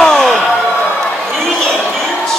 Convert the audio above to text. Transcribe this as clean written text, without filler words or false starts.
Hula hoops.